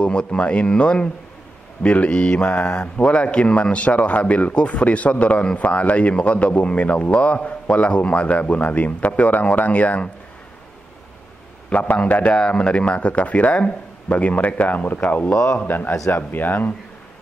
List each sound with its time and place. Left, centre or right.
0.0 s speech: centre
11.7 s a man's voice: left
12.4 s speech: centre; by 15.3 s left
15.3 s speech: centre
15.6 s a man's voice: left